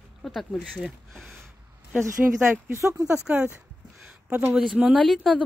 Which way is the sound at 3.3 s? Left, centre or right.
Right.